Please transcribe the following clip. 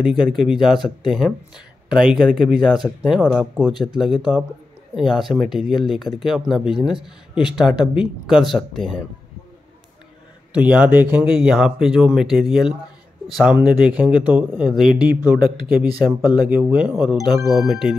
करके भी जा सकते हैं, ट्राई करके भी जा सकते हैं और आपको उचित लगे तो आप यहाँ से मटेरियल लेकर के अपना बिजनेस स्टार्टअप भी कर सकते हैं। तो यहाँ देखेंगे, यहाँ पे जो मटेरियल सामने देखेंगे तो रेडी प्रोडक्ट के भी सैंपल लगे हुए हैं और उधर रॉ मटेरियल।